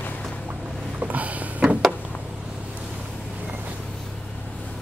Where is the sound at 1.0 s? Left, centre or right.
Right.